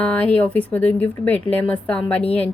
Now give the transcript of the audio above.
हे ऑफिसमधून गिफ्ट भेटले मस्त अंबानी.